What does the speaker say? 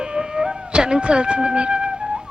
క్షమించవలసింది మీరు.